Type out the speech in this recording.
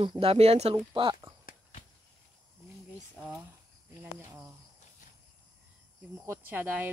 Dami yan sa lupa. Ayan guys, oh. Tingnan nyo, oh. Yumukot siya dahil.